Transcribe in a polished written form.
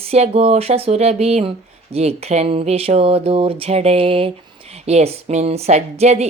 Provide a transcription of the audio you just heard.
ഘോഷസുരഭീം ജിഘ്രൻ വിശോ ദൂർജടേ. യസ്മിൻ സജ്ജതി.